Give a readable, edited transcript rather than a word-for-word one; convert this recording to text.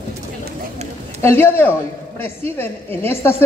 El día de hoy presiden en esta